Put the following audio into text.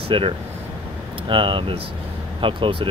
Sitter is how close it